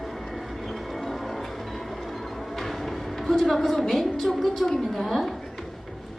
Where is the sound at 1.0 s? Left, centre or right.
Centre.